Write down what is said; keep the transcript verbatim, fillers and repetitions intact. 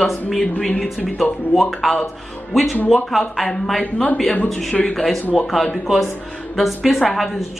Just me doing little bit of workout, which workout I might not be able to show you guys workout because the space I have is